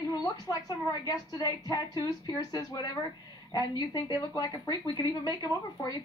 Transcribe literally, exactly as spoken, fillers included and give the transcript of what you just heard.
Who looks like some of our guests today, tattoos, piercings, whatever, and you think they look like a freak, we could even make them over for you.